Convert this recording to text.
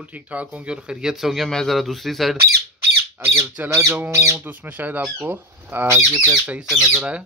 ठीक ठाक होंगे और खैरियत से होंगे। मैं ज़रा दूसरी साइड अगर चला जाऊं तो उसमें शायद आपको ये पेयर सही से नज़र आए।